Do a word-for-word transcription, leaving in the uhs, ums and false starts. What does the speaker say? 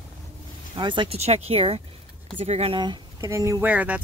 I always like to check here, because if you're gonna get any wear, that's